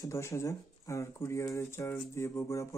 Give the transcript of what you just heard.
10,000, আর কুরিয়ারের চার্জ দিয়ে বগুড়া।